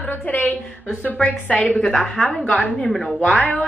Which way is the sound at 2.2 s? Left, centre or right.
Centre.